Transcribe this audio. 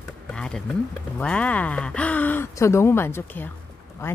나름. 와, 저 너무 만족해요.